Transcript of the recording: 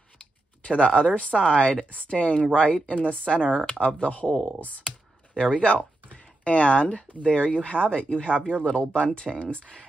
To the other side, staying right in the center of the holes. There we go. And there you have it. You have your little buntings.